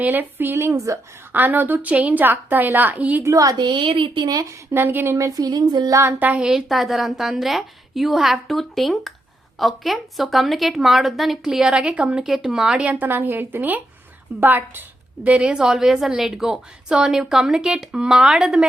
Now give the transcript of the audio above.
ಮೇಲೆ ಫೀಲಿಂಗ್ಸ್ ಅನ್ನೋದು ಚೇಂಜ್ ಆಗ್ತಾ ಇಲ್ಲ, ಈಗಲೂ ಅದೇ ರೀತಿನೇ ನನಗೆ ನಿನ್ನ ಮೇಲೆ ಫೀಲಿಂಗ್ಸ್ ಇಲ್ಲ ಅಂತ ಹೇಳ್ತಾ ಇದಾರೆ ಅಂತಂದ್ರೆ, you have to think, okay? So communicate ಮಾಡೋದನ್ನ ನೀವು ಕ್ಲಿಯರ್ ಆಗಿ ಕಮ್ಯುನಿಕೇಟ್ ಮಾಡಿ ಅಂತ ನಾನು ಹೇಳ್ತೀನಿ. But there is always a let go. So ನೀವು ಕಮ್ಯುನಿಕೇಟ್ ಮಾಡಿದ.